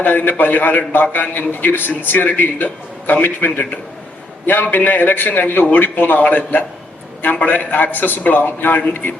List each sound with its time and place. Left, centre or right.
0.0 s a man's voice: left